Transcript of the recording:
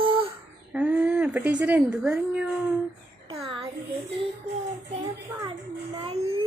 ആ, അപ്പൊ ടീച്ചർ എന്ത് പറഞ്ഞു?